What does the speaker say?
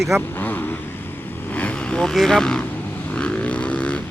ครับ โอเคครับ